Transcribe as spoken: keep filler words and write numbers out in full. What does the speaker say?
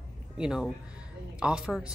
you know, offer.